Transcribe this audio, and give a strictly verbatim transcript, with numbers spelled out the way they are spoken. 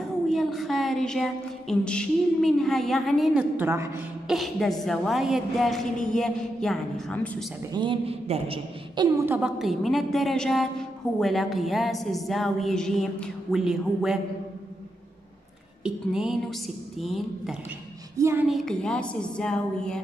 الزاوية الخارجة نشيل منها يعني نطرح إحدى الزوايا الداخلية يعني خمسة وسبعين درجة. المتبقي من الدرجات هو لقياس الزاوية جيم واللي هو اثنين وستين درجة، يعني قياس الزاوية.